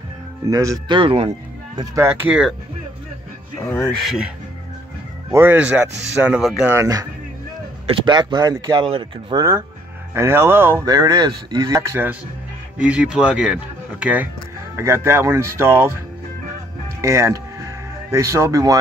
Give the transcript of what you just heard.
And there's a third one that's back here. Where is she? Where is that son of a gun? It's back behind the catalytic converter. And hello, there it is. Easy access, easy plug-in, okay? I got that one installed, and they sold me one.